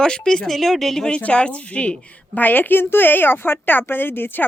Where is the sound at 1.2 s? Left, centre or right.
Left.